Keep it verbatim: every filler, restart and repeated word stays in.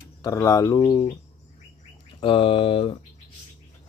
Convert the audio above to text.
terlalu eh,